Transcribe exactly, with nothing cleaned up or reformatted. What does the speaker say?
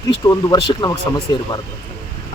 At least ಒಂದು ವರ್ಷಕ್ಕೆ ನಮಗೆ ಸಮಸ್ಯೆ ಇರಬಾರ್ದು ಅಂತ.